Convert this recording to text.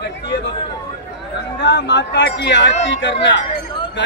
लगती है भक्तों। गंगा माता की आरती करना।